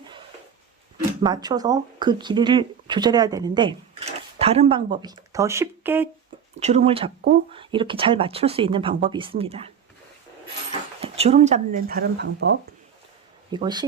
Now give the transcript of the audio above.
맞춰서 그 길이를 조절해야 되는데 다른 방법이 더 쉽게 주름을 잡고 이렇게 잘 맞출 수 있는 방법이 있습니다. 주름 잡는 다른 방법, 이것이.